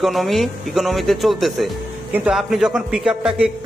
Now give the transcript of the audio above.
ইকোনমিতে চলতেছে। কিন্তু আপনি যখন পিক আপটাকে একটু